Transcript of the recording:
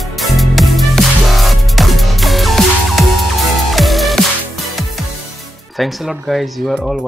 Thanks a lot guys, you are all